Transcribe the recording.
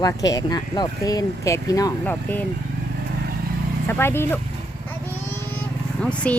ว่าแขกนะรอบเพลนแขกพี่น้องรอบเพลน สบายดีลูก น้องซี